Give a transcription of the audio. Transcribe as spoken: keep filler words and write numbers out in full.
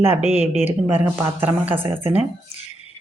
அப்படியே எப்படி இருக்குன்னு பாருங்கள், பாத்திரமாக கசகசன்னு.